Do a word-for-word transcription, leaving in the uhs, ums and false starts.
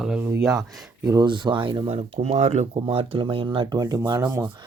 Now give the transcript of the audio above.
హల్లెలూయా. ఈరోజు ఆయన మన కుమారులు కుమార్తెలమై ఉన్నటువంటి మనము.